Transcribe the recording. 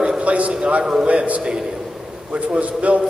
Replacing Ivor Wynne Stadium, which was built